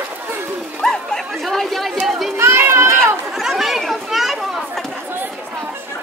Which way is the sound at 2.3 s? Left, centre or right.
Right.